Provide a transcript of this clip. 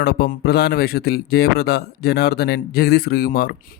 പ്രധാന വേഷത്തിൽ ജയപ്രദ, ജനാർദ്ദനൻ, ജഗതി ശ്രീകുമാർ.